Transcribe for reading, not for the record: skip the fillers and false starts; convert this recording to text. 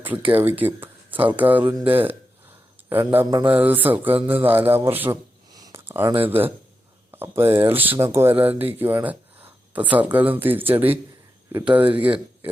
പ്രഖ്യാപിക്കും. സർക്കാരിന്റെ രണ്ടാം പിണറായി സർക്കാരിന്റെ നാലാം വർഷം ആണിത്. അപ്പോൾ ഇലക്ഷനൊക്കെ വരാനിരിക്കുവാണ്. അപ്പോൾ സർക്കാരിന് തിരിച്ചടി കിട്ടാതിരിക്കാൻ.